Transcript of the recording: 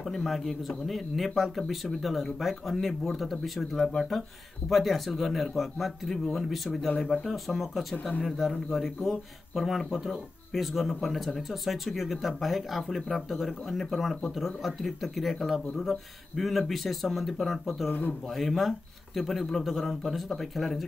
पनि मागिएको छ भने नेपालका विश्वविद्यालयहरू बाहेक अन्य बोर्ड तथा विश्वविद्यालयबाट उपाधि हासिल गर्नेहरूको हकमा त्रिभुवन विश्वविद्यालयबाट समकक्षता निर्धारण गरेको प्रमाणपत्र पेश गर्नुपर्नेछ भनेको छ। शैक्षिक योग्यता बाहेक आफूले प्राप्त गरेको अन्य प्रमाणपत्रहरू, अतिरिक्त क्रियाकलापहरू र विभिन्न विषय सम्बन्धी प्रमाणपत्रहरू भएमा त्यो पनि उपलब्ध गराउनु पर्नेछ। तपाईँ खेलाडी हुन्छ।